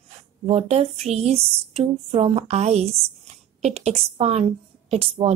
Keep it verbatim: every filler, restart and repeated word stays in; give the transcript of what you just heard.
Water frees to from ice, it expands its volume.